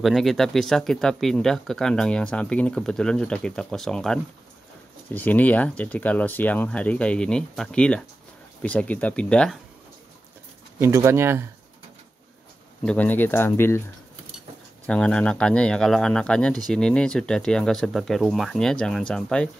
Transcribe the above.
Indukannya kita pisah, kita pindah ke kandang yang samping ini, kebetulan sudah kita kosongkan di sini ya. Jadi kalau siang hari kayak gini, pagi lah, bisa kita pindah indukannya. Indukannya kita ambil, jangan anakannya ya. Kalau anakannya di sini nih sudah dianggap sebagai rumahnya, jangan sampai.